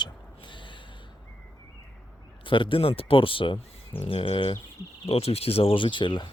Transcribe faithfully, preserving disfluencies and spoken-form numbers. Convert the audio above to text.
Ferdynand Porsche, to oczywiście założyciel.